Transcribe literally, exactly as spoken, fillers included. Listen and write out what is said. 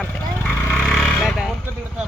Bye bye.